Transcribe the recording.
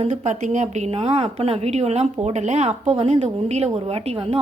வந்து பார்த்திங்க அப்படின்னா அப்போ நான் வீடியோலாம் போடலை. அப்போ வந்து இந்த உண்டியில் ஒரு வாட்டி வந்து.